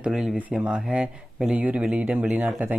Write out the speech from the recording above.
தொழில் விஷயமாக வெளியூர், வெளியிடம், வெளிநாட்டில்.